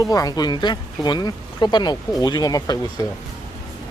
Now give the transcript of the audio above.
크로바 안고 있는데 보면은 크로바는 없고 오징어만 팔고 있어요.